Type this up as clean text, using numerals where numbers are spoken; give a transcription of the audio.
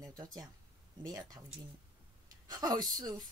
了咗之後，沒有頭暈，好舒服。